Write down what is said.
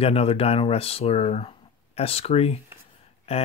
Got another Dino Wrestler Escree.